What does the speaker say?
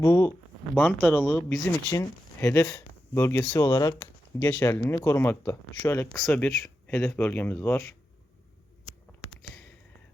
Bu bant aralığı bizim için hedef bölgesi olarak geçerliliğini korumakta. Şöyle kısa bir hedef bölgemiz var.